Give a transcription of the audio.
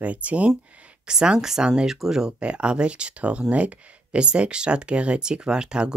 6-ին, 20-22 րոպե, ավել չթողնեք, տեսեք, շատ գեղեցիկ վարդագույն։